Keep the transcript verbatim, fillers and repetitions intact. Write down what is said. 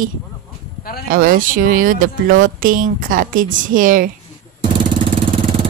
I will show you the floating cottage here.